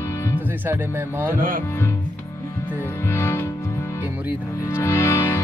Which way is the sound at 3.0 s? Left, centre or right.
Left.